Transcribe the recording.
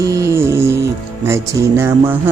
నచిన.